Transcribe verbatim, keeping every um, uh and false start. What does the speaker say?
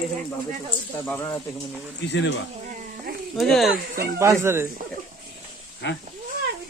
কিসে নেবা? ওই যে বাজারে। হ্যাঁ।